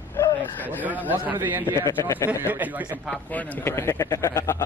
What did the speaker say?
Thanks, guys. Welcome to the Indiana Jones premiere. Would you like some popcorn and a drink?